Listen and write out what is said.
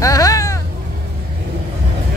Aha.